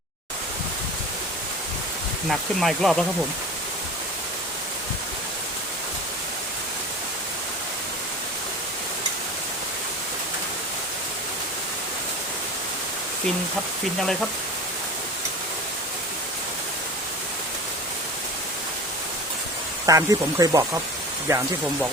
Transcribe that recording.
หนักขึ้นมาอีกรอบแล้วครับผม ฟินครับฟินจังเลยครับ ตามที่ผมเคยบอกครับ อย่างที่ผมบอก